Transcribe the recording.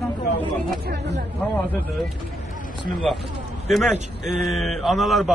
Tam hazırdır. Bismillah. Demək, analar.